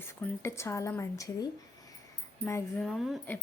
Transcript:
చేసుకుంటే చాలా మంచిది. మ్యాక్సిమం.